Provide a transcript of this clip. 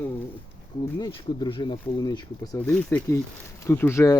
Клубничку, дружина полуничку посадила. Дивіться, який тут уже.